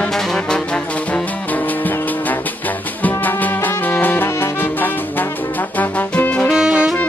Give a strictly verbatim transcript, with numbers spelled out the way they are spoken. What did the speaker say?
(no speech)